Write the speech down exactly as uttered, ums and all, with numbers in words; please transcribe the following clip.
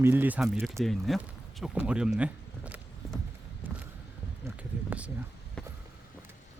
일, 이, 삼 이렇게 되어 있네요. 조금 어렵네. 이렇게 되어 있어요.